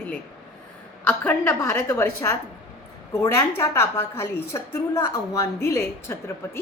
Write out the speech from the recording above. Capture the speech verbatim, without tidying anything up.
दिले. अखंड भारतवर्षात घोड्यांच्या टापाखाली शत्रूला आव्हान दिले छत्रपती.